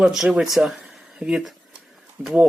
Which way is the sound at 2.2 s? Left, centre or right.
Right.